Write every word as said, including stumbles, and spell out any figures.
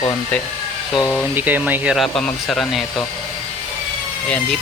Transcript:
Konti. So hindi kayo mahihirapan magsara nito. Ayan, dito.